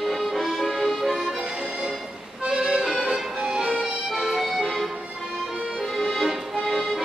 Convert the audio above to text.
(no speech)